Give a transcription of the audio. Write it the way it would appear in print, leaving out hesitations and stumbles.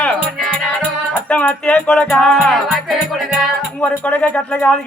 కట్టమత్తే కొడక, ఒరి కొడక గట్ల కాదు.